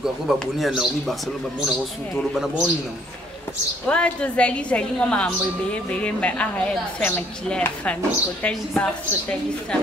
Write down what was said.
Ko baboni ya Naomi Barcelone bamona ngo su, toloba na bango nini nango? Wa tozali zali mwa makambo ebele ebele, me ara ya biso ya makila ya famille, kotali Barce, otali.